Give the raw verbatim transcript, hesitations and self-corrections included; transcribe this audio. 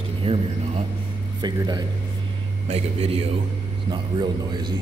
Can hear me or not. Figured I'd make a video. It's not real noisy.